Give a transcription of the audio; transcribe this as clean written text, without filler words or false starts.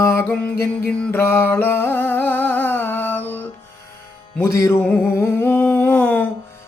ஆகும் என்கின்றாளால் முதிரும்.